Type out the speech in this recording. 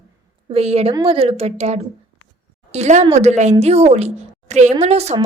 వేయడం మొదలుపెట్టాడు. ఇలా మొదలైంది హోలీ. ప్రేమలో.